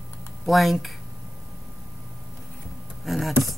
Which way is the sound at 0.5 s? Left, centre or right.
Centre.